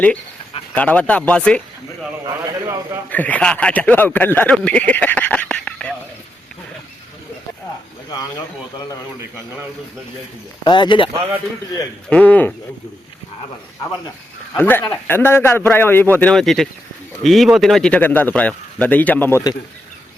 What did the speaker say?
കടവത്ത Abbas, എല്ലാരും ഉണ്ട്. ഇല്ല. എന്താ നിങ്ങൾക്ക് അഭിപ്രായം ഈ പോത്തിനെ പറ്റിയിട്ട്? ഈ പോത്തിനെ പറ്റിയിട്ടൊക്കെ എന്താ അഭിപ്രായം? ദാ ഈ ചമ്പം പോത്ത്.